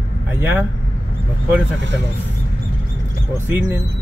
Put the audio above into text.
Allá los pones a que te los cocinen.